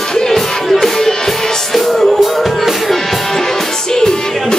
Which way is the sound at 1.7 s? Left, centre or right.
Centre.